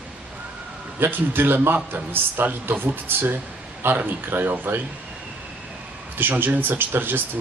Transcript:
Jakim dylematem stali dowódcy Armii Krajowej w 1940.